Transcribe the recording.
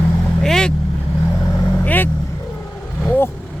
อีก อีก โอ้